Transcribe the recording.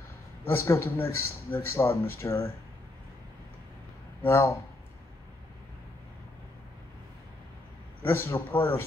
Let's go to the next slide, Miss Terry. Now, this is a prayer.